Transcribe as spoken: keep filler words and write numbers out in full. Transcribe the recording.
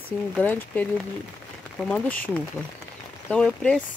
Assim, um grande período de, tomando chuva. Então eu preciso.